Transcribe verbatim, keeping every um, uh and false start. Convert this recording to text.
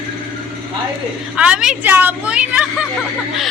আমি যাবই না।